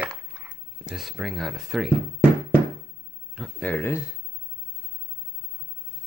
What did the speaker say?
The spring out of three. Oh, there it is.